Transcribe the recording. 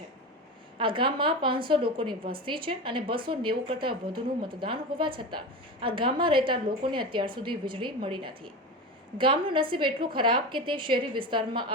આ ગામમાં 500 લોકોની વસ્તી છે અને 290 કરતાં વધુનું મતદાન હોવા છતાં આ ગામમાં રહેતા લોકોને અત્યાર સુધી વીજળી મળી નથી. ગામનું નસીબ એટલું ખરાબ કે તે શહેરી વિસ્તારમાં.